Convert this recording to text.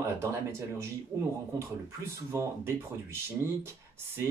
Dans la métallurgie où l'on rencontre le plus souvent des produits chimiques, c'est